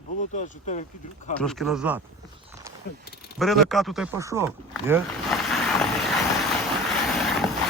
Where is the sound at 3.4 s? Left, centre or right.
Centre.